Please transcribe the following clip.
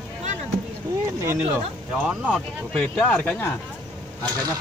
Mana durian? Ini loh. Ya ono, beda harganya. Harganya.